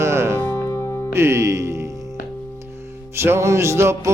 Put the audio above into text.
I wsiąść do.